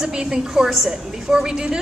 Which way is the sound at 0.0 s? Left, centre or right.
Centre.